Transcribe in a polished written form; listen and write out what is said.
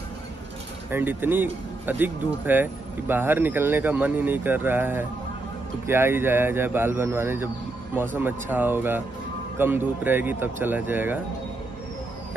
And इतनी अधिक धूप है कि बाहर निकलने का मन ही नहीं कर रहा है, तो क्या ही जाया जाए बाल बनवाने। जब मौसम अच्छा होगा, कम धूप रहेगी तब चला जाएगा।